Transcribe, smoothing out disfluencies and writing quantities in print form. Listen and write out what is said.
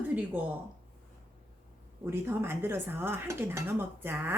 드리고 우리 더 만들어서 함께 나눠 먹자.